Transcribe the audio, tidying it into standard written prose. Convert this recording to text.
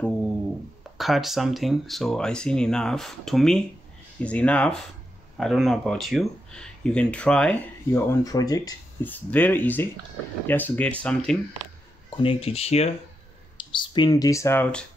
To cut something. So I seen enough. To me is enough. I don't know about you. You can try your own project. It's very easy. Just to get something, connect it here, spin this out.